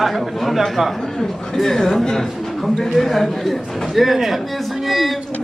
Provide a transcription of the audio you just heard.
예, 예, 참예수님.